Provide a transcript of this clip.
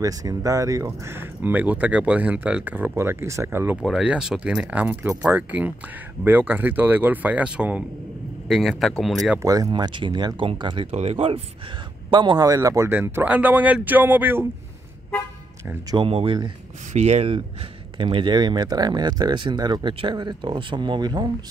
Vecindario. Me gusta que puedes entrar el carro por aquí, sacarlo por allá. Eso tiene amplio parking. Veo carrito de golf allá. En esta comunidad puedes machinear con carrito de golf. Vamos a verla por dentro. Andamos en el Jomobile. El Jomobile fiel que me lleva y me trae. Mira este vecindario, qué chévere. Todos son mobile homes.